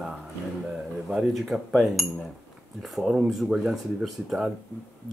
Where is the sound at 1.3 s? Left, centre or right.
Centre.